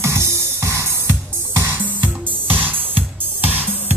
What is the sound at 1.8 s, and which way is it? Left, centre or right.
Music, right.